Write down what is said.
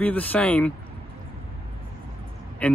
Be the same. And